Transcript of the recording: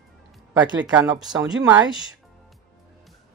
Vai clicar na opção de mais.